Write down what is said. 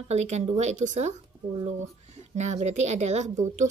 Kalikan 2 itu 10. Nah, berarti adalah butuh